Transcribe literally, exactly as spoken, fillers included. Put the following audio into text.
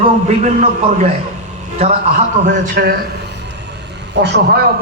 এবং বিভিন্ন পর্যায়ে যারা আহত হয়েছে, অসহায়।